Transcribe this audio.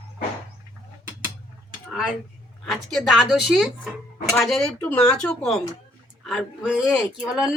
আর আজকে দ্বাদশী, বাজারে একটু মাছও কম। আর কি বলো।